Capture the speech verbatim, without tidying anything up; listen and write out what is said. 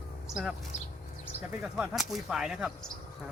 นะครับ จะเป็นกระท้อนพันธุ์ปุยฝ่ายนะครับ